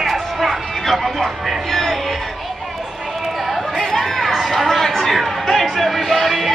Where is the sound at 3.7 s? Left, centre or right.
Centre.